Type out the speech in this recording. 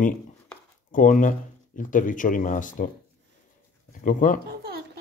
Con il terriccio rimasto. Ecco qua.